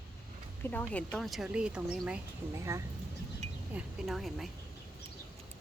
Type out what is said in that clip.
พี่น้องเห็นต้นเชอร์รี่ตรงนี้ไหมเห็นไหมคะ เนี่ยพี่น้องเห็นไหม